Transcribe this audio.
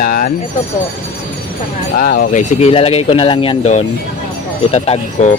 Ito po. Pangalan. Ah, okay. Sige, ilalagay ko na lang yan doon. Itatag ko.